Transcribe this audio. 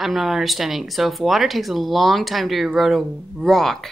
I'm not understanding. So if water takes a long time to erode a rock,